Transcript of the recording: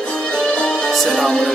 Selamun.